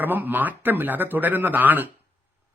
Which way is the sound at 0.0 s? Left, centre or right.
Right.